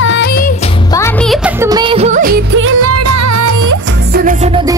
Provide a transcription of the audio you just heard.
पानीपत में हुई थी लड़ाई। सुनो सुनो।